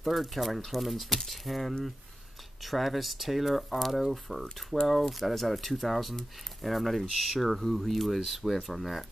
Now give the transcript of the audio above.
Third, Kellen Clemens for 10. Travis Taylor auto for 12. That is out of 2,000, and I'm not even sure who he was with on that.